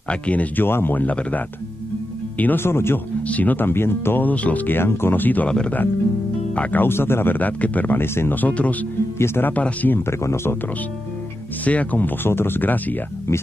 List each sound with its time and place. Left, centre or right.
0.1 s speech: left
0.7 s speech: left
2.6 s speech: left
3.3 s speech: left
6.5 s speech: left
9.2 s speech: left
9.5 s speech: left
9.9 s speech: left
11.6 s speech: left